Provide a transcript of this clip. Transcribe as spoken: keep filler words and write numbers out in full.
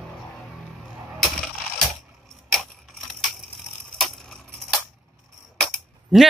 No.